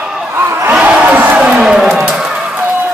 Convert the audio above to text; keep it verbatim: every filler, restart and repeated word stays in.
Alistair.